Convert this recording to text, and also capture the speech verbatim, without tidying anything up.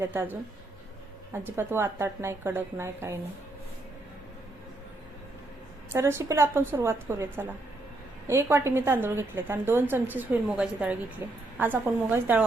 अजून अजिबात वाताट नाही, कडक नाही, काही नाही. तर रेसिपीला आपण सुरुवात करूया. चला, एक वाटी मी तांदूळ घेतलेत आणि दोन चमचेच होईल मुगाची डाळ घेतली. आज आपण मुगाची डाळ.